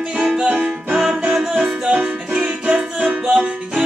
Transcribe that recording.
Fever. Rhyme down the store and he gets the ball.